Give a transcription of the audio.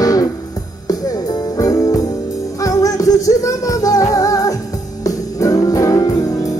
Yeah. I ran to see my mother.